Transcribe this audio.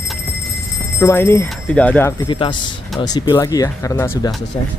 Rumah ini tidak ada aktivitas sipil lagi ya, karena sudah selesai.